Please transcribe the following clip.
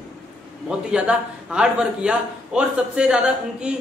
बहुत ही ज्यादा hard work किया और सबसे ज्यादा उनकी।